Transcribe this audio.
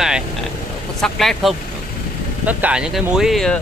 Này, có sắc nét không? Tất cả những cái mũi.